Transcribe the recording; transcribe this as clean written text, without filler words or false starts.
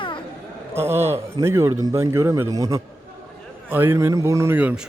Aa, ne gördüm ben göremedim onu. Iron Man'in burnunu görmüş.